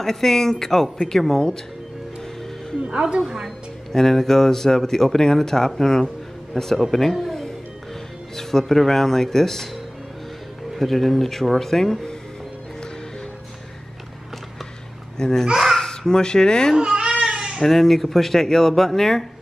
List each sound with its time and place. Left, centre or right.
0.0 s speech: centre
2.8 s a woman's voice: right
3.9 s speech: centre
10.8 s speech: centre
15.1 s speech: centre
15.5 s a sound: centre
15.8 s speech: centre
16.8 s goat: right
17.6 s speech: centre